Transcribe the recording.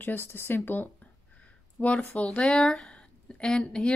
Just a simple waterfall there. And here.